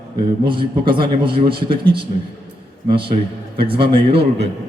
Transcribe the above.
Pokazanie możliwości technicznych naszej tak zwanej rolby.